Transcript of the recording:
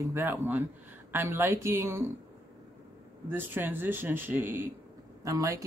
That one. I'm liking this transition shade. I'm liking.